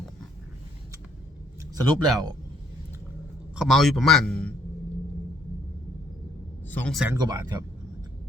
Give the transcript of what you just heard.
สรุปแล้ว เขาเหมาอยู่ประมาณ200,000กว่าบาทครับ